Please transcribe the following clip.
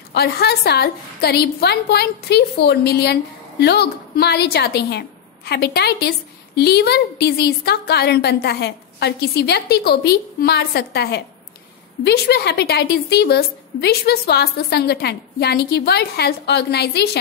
और हर साल करीब 1.34 मिलियन लोग मारे जाते हैं। Hepatitis liver disease का कारण बनता है और किसी व्यक्ति को भी मार सकता है। विश्व हेपेटाइटिस दिवस विश्व स्वास्थ्य संगठन यानी कि world health organisation.